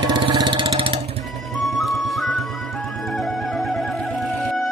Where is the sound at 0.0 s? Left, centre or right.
Right.